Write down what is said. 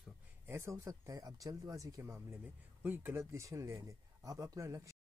ऐसा हो सकता है आप जल्दबाजी के मामले में कोई गलत डिसीजन ले लें। आप अपना लक्ष्य।